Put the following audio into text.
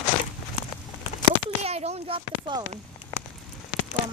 Hopefully I don't drop the phone. Well,